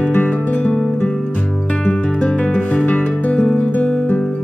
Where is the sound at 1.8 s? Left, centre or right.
Left.